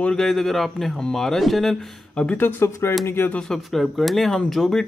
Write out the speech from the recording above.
और गाइज अगर आपने हमारा चैनल अभी तक सब्सक्राइब नहीं किया तो सब्सक्राइब कर लें। हम जो भी